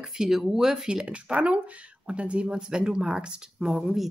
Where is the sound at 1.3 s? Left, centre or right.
Right.